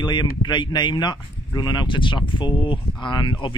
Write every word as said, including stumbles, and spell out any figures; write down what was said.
Liam, great name that, running out of trap four, and obviously.